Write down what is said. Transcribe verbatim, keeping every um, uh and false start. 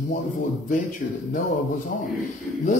Wonderful adventure that Noah was on.